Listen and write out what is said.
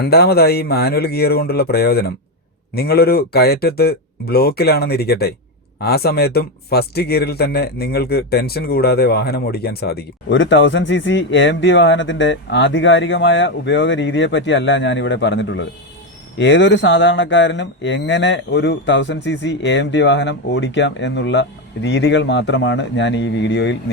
രണ്ടാമതായി manual gear കൊണ്ടുള്ള പ്രയോജനം, നിങ്ങളൊരു കയറ്റത്ത് ബ്ലോക്കിലാണെന്നിരിക്കട്ടെ, ആ സമയത്തും ഫസ്റ്റ് ഗിയറിൽ തന്നെ നിങ്ങൾക്ക് ടെൻഷൻ കൂടാതെ വാഹനം ഓടിക്കാൻ സാധിക്കും. ഒരു 1000 cc AMT വാഹനത്തിന്റെ ആധികാരികമായ ഉപയോഗ രീതിയെപ്പറ്റിയല്ല ഞാനിവിടെ പറഞ്ഞിട്ടുള്ളത്. ഏതൊരു സാധാരണക്കാരനും എങ്ങനെ ഒരു 1000 cc AMT വാഹനം ഓടിക്കാം എന്നുള്ള രീതികൾ മാത്രമാണ് ഞാൻ ഈ വീഡിയോയിൽ.